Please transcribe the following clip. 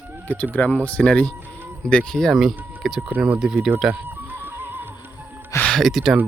কিছু গ্রাম্য সিনারি দেখিয়ে আমি কিছুক্ষণের মধ্যে ভিডিওটা ইতি টানব।